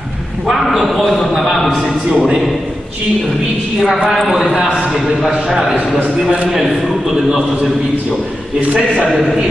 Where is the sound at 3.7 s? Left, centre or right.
Centre.